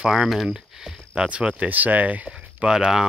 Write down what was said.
Farming, that's what they say. But